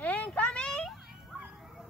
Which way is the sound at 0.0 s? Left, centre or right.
Left.